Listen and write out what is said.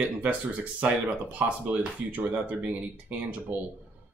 Get investors excited about the possibility of the future without there being any tangible